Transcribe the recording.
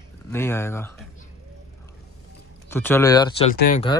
नहीं आएगा। तो चलो यार चलते हैं घर।